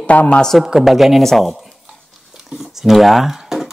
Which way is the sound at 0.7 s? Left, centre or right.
Centre.